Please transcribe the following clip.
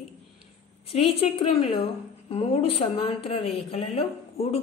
శ్రీచక్రంలో మూడు సమాంతర రేఖలలో.